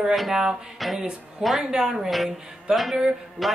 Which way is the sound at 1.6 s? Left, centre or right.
Centre.